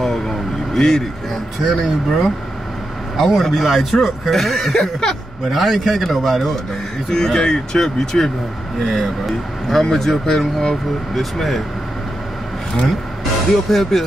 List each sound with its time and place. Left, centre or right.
0.7 s speech: centre
1.6 s speech: centre
8.8 s speech: centre
13.7 s speech: centre